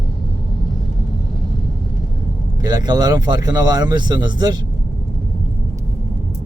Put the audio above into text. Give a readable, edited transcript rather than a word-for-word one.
Plakaların farkına varmışsınızdır.